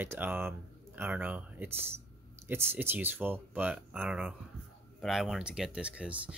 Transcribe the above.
I don't know. It's useful, but I don't know. But I wanted to get this because